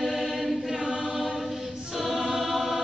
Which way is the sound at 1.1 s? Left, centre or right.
Centre.